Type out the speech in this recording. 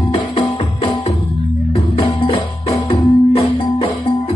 (no speech)